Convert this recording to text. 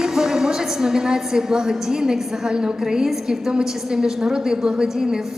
Переможець номінації «Благодійник» загальноукраїнський, в тому числі міжнародний благодійний.